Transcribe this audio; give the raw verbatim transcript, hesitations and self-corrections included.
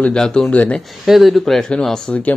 ഇല്ലാത്തതുകൊണ്ട് തന്നെ ഏതൊരു പ്രേക്ഷകനും ആസ്വദിക്കാൻ.